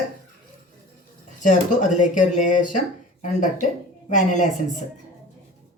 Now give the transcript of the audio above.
ചേർത്തു. അതിലേക്ക് ഒരു ലേശം രണ്ടറ്റ് വാനില എസൻസ്.